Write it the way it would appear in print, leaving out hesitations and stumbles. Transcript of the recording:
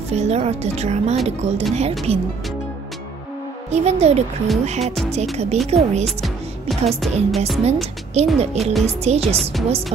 Failure of the drama The Golden Hairpin. Even though the crew had to take a bigger risk because the investment in the early stages was